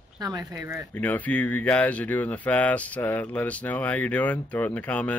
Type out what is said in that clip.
Not my favorite. We know a few of you guys are doing the fast. Let us know how you're doing. Throw it in the comments.